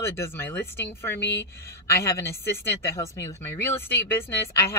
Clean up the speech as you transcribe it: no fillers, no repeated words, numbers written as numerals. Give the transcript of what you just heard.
That does my listing for me. I have an assistant that helps me with my real estate business. I